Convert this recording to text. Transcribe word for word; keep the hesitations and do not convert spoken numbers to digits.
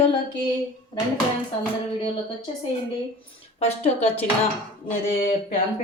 వీడియోలోకి రండి ఫ్రెండ్స్, అందరూ వీడియోలోకి వచ్చేసేయండి. ఫస్ట్ ఒక చిన్న అదే ప్యాన్.